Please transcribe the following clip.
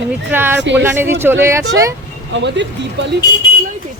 মিত্রা আর কল্যাণীদি চলে গেছে। আমাদের দীপালি।